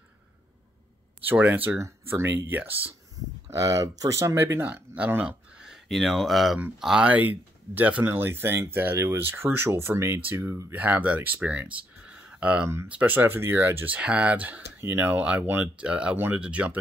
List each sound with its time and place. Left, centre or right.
1.2 s speech: right
1.8 s speech: right
3.4 s speech: right
4.6 s speech: centre
5.9 s speech: centre
7.1 s speech: right